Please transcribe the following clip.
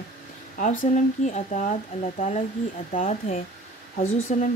आप सल्लम की अताअत अल्लाह ताला की अताअत है। हज़ूर सल्लम।